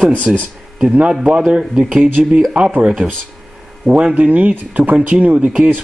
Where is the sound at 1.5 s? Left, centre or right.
Centre.